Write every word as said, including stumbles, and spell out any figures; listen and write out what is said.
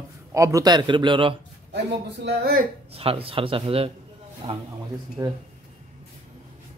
Obro tayar kere blero. Ai mo busla ei. Sar sar char hajar. Ang ang masih sinte.